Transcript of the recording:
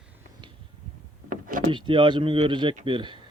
İhtiyacımı görecek bir